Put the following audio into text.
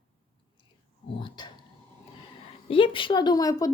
От. Я пішла, думаю,